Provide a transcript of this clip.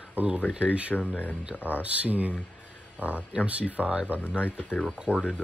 A little vacation and seeing MC5 on the night that they recorded.